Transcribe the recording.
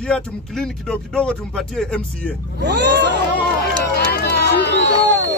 Tumclean kidogo kidogo, tumpatie MCA.